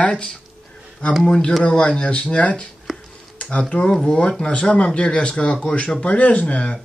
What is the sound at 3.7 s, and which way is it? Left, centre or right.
Speech, centre.